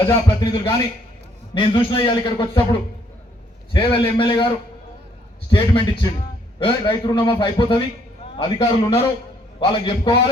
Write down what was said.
ప్రజాప్రతినిధులు కానీ నేను చూసిన ఇవాళ ఇక్కడికి వచ్చేటప్పుడు చేవెళ్ళ ఎమ్మెల్యే గారు స్టేట్మెంట్ ఇచ్చిండు, రైతు రుణమాఫీ అయిపోతుంది, అధికారులు ఉన్నారు, వాళ్ళకి చెప్పుకోవాలి.